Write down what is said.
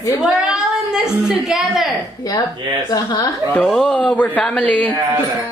We're all in this together. Yep. Yes. Uh-huh. Oh, we're family.